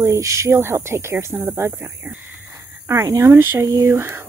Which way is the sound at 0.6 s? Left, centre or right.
Right.